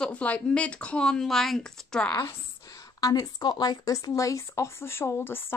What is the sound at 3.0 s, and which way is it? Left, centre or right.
Speech, left.